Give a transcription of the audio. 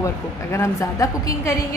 Over cook. अगर हम ज़्यादा कुकिंग करेंगे।